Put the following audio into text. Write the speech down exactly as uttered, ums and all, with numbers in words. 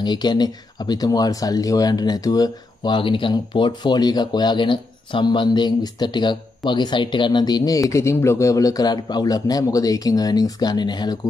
ඒ කියන්නේ අපි හිතමු ඔයාට සල්ලි හොයන්න නැතුව ඔයාගේ නිකන් පෝට්ෆෝලියෝ එකක් ඔයා ගැන සම්බන්ධයෙන් විස්තර ටිකක් වගේ සයිට් එකක් නම් තියෙන්නේ. ඒක ඉතින් බ්ලොගර් වල කරාට අවුලක් නෑ. මොකද ඒකෙන් earnings ගන්නෙ නැහැ ලොකු.